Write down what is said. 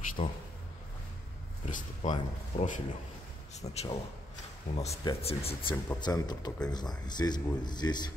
Что, приступаем к профилю. Сначала у нас 5,77 по центру, только не знаю, здесь будет, здесь.